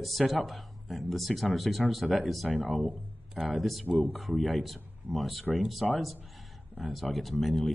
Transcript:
Setup, and the 600, 600, so that is saying this will create my screen size. So I get to manually